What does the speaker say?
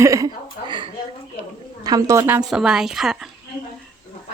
ทำตัวตามสบายค่ะ